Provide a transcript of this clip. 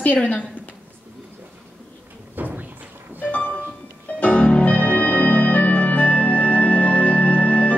Первый номер.